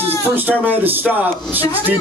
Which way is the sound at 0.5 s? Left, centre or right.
Right.